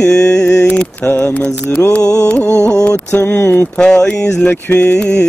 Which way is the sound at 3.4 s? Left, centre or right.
Left.